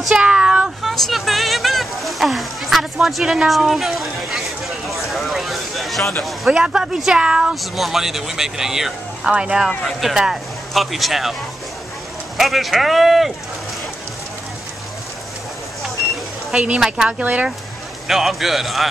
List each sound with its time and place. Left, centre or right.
0.1 s speech: centre
0.8 s a sound: centre
3.4 s speech: centre
6.5 s speech: centre
7.7 s speech: centre
9.8 s speech: centre
10.7 s speech: centre
12.4 s speech: centre
16.8 s speech: centre
17.2 s speech: right
18.0 s speech: centre